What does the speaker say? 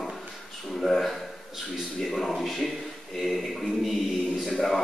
sugli studi economici e quindi mi sembrava.